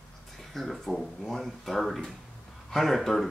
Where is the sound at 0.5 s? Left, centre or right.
Centre.